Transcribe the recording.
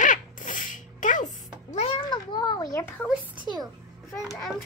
Guys, lay on the wall. You're supposed to. I'm